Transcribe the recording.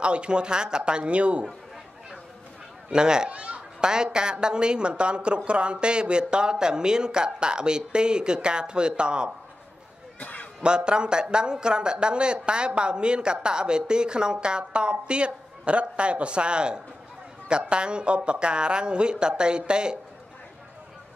ឲ្យឈ្មោះថាកតញ្ញូហ្នឹងហើយ។ តែការដឹងនេះមិនតាន់គ្រប់គ្រាន់ទេ វាតល់តែមានកតវេទី គឺការធ្វើតប។ បើត្រឹមតែដឹង គ្រាន់តែដឹងទេ តែបើមានកតវេទីក្នុងការតបទៀត រឹតតែប្រសើរ។ កតាំងឧបការំវិតតេតិ។